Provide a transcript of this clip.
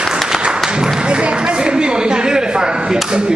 Sentivo l'ingegnere Elefanti, sentivo.